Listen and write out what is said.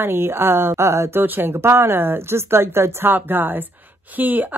Dolce & Gabbana, just like the top guys. He